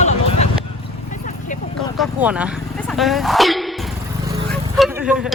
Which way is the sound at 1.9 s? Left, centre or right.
Centre.